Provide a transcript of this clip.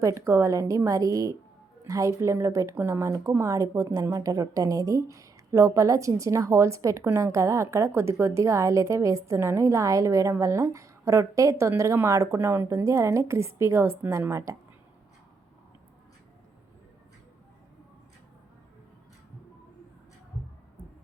పెట్టుకోవాలండి. మరి హై ఫ్లేమ్లో పెట్టుకున్నాం అనుకో మాడిపోతుంది అనమాట రొట్టె అనేది. లోపల చిన్న చిన్న హోల్స్ పెట్టుకున్నాం కదా, అక్కడ కొద్ది కొద్దిగా ఆయిల్ అయితే వేస్తున్నాను. ఇలా ఆయిల్ వేయడం వలన రొట్టె తొందరగా మాడకుండా ఉంటుంది, అలానే క్రిస్పీగా వస్తుంది అనమాట.